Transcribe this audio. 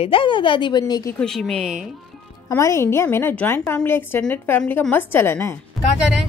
दादा दादी बनने की खुशी में। हमारे इंडिया में ना joint family extended family का मस्त चलन है। कहाँ जा रहे हैं?